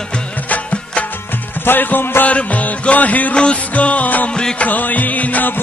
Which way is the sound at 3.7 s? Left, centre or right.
Left.